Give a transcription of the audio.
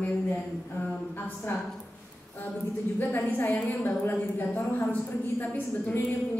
Dan abstrak. Begitu juga tadi sayangnya Mbak Wulan Dirgantoro harus pergi, tapi sebetulnya dia punya